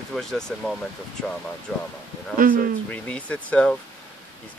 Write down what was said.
It was just a moment of trauma, drama, you know? So it's released itself. He's